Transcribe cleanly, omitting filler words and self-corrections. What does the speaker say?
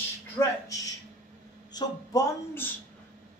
Stretch. So bonds.